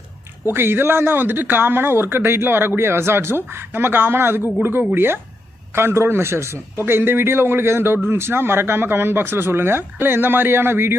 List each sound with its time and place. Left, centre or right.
0.5 s a man's voice: right